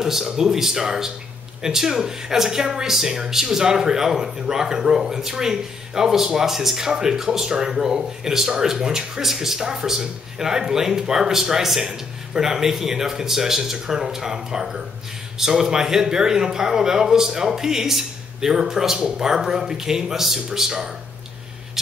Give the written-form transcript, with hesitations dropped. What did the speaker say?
Of movie stars. And two, as a cabaret singer, she was out of her element in rock and roll. And three, Elvis lost his coveted co-starring role in A Star Is Born to Kris Kristofferson, and I blamed Barbra Streisand for not making enough concessions to Colonel Tom Parker. So with my head buried in a pile of Elvis LPs, the irrepressible Barbra became a superstar.